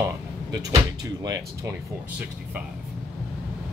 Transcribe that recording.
On the 22 Lance 2465.